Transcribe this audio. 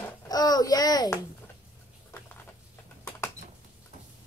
Oh, yay.